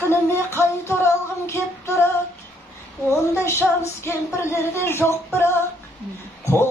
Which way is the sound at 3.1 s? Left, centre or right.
Left.